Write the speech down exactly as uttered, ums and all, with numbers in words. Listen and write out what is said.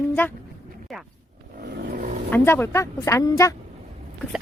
앉아. 앉아볼까? 국수 앉아. 국수.